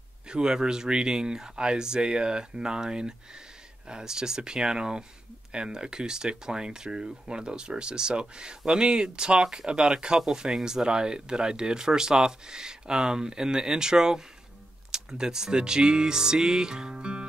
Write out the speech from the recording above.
Whoever's reading Isaiah 9, it's just the piano and acoustic playing through one of those verses. So let me talk about a couple things that I did. First off, in the intro, that's the G, C,